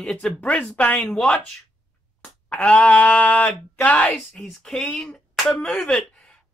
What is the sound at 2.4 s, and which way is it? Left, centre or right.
Speech, left.